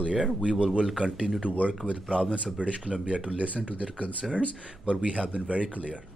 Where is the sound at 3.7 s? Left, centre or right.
Left.